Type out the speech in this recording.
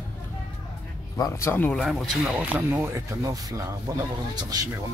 כבר עצרנו, אולי הם רוצים להראות לנו את הנוף. בוא נעבור לצד השני.